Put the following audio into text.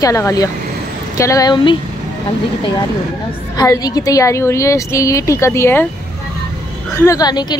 क्या लगा लिया, क्या लगाया मम्मी? हल्दी की तैयारी हो रही है ना, हल्दी की तैयारी हो रही है, इसलिए ये टीका दिया है लगाने के।